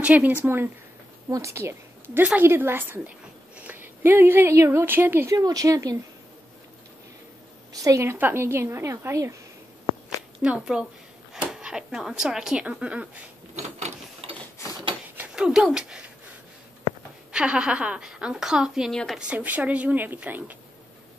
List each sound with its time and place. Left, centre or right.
0.0 s speech: centre
1.3 s a woman's voice: right
3.5 s a sound: right
4.6 s speech: right
5.3 s speech: right
7.7 s speech: right
8.2 s a woman's voice: right
10.0 s a sound: centre
11.3 s a woman's voice: centre
15.3 s speech: centre
17.3 s a woman's voice: centre
18.9 s a woman's voice: centre
19.1 s speech: centre